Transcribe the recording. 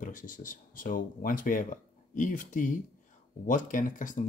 processes. So once we have EFT, what can a customer